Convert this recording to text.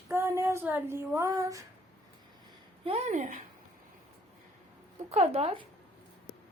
Ne özelliği var? Yani bu kadar.